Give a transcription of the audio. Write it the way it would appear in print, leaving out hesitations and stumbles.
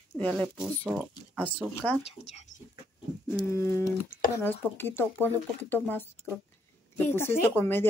Ya le puso azúcar. Bueno, es poquito, ponle un poquito más. Creo que le pusiste con media.